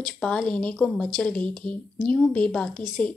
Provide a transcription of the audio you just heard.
कुछ पा लेने को मचल गई थी। यूं बेबाकी से।